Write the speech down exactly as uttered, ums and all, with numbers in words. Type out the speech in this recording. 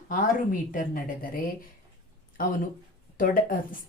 ಆರು ಮೀಟರ್ ನಡೆದರೆ ಅವನು ತೊಡ.